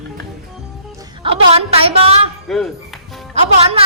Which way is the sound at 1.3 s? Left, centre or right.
Centre.